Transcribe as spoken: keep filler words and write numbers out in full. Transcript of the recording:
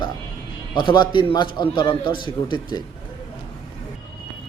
অথবা তিন মাস অন্তর অন্তর সিকিউরিটি চেক।